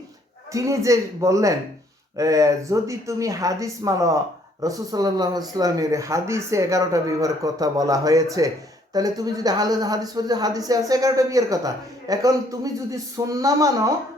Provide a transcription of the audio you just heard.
তিনি যে বললেন, যদি তুমি হাদিস মানো, রসুল সাল্লাহ ইসলামের হাদিসে 11টা বিবাহের কথা বলা হয়েছে, তাহলে তুমি যদি হাদিস পড়ে, হাদিসে আছে 11টা বিয়ের কথা, এখন তুমি যদি সুন্নাহ মানো।